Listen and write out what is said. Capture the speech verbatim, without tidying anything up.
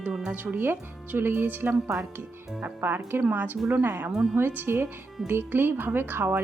দোলনা চড়িয়ে চলে গিয়েছিলাম পার্কে। আর পার্কের মাছগুলো না এমন হয়েছে, দেখলেই ভাবে খাওয়ার।